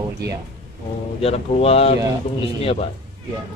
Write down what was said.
Iya. Oh, jarang keluar, untung di sini ya Pak? Iya.